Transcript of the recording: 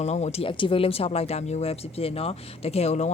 လုံးကို deactivate လုပ်ချပလိုက်တာမျိုးပဲဖြစ်ဖြစ်နော်တကယ်ကိုလုံးဝ။